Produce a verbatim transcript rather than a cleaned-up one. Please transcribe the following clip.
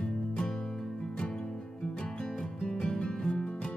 (no speech)